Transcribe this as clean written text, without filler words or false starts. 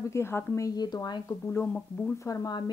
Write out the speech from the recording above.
के हक़ में ये दुआएं कबूल मकबूल फरमा।